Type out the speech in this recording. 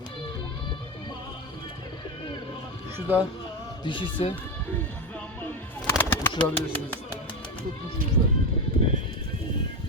Şu da dişisi. Uçurabilirsiniz. Tutmuş kuşlar.